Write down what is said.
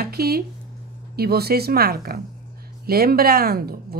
Aqui e vocês marcam. Lembrando,